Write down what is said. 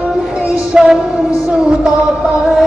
ให้ฉันสู้ต่อไป